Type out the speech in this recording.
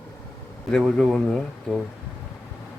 খেতে বসবো বন্ধুরা। তো।